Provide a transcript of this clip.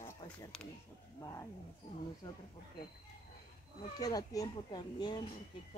A pasear con nosotros, vaya, decimos nosotros, porque no queda tiempo también, porque.